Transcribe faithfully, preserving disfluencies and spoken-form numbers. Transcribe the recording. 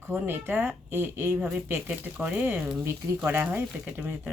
এখন এটা এইভাবে প্যাকেট করে বিক্রি করা হয়, প্যাকেটের ভেতরে।